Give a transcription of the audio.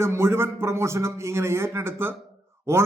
മുഴുവൻ പ്രൊമോഷനും ഇങ്ങനെ ഏറ്റെടുത്ത്.